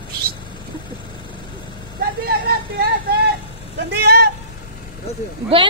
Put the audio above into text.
Sandía gratis, jefe. Sandía. Gracias. Bueno.